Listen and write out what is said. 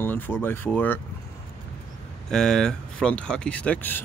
4x4 front hockey sticks.